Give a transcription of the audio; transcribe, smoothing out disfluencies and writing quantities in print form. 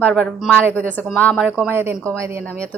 বারবার মারে কইতেছে, মা আমারে কমাইয়া দিন, কমাই দিন, আমি এত।